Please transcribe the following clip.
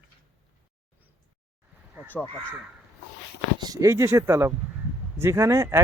এই যে সে তালাব, যেখানে।